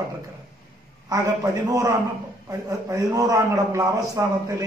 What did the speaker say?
இருக்கிறது. ஆக 11ஆம் இடம் லாபஸ்தானத்திலே.